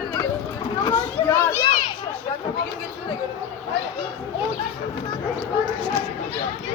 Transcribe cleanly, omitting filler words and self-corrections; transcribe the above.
Ya bir gün getirin de görün.